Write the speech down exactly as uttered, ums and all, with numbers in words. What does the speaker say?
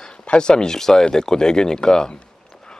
팔삼 이십사에 내 거 네 개니까.